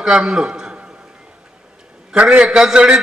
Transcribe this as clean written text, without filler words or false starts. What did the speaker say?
काम नव्हतं, कारण एका जळीत.